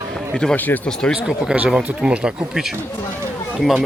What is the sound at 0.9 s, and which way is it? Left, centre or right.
Speech, centre.